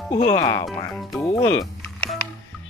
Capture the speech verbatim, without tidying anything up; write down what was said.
Wow, mantul.